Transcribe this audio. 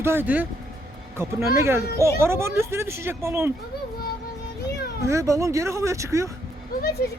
Buradaydı. Kapının önüne geldi. O arabanın üstüne düşecek balon. Baba bu havalanıyor. Balon geri havaya çıkıyor. Baba çocuk.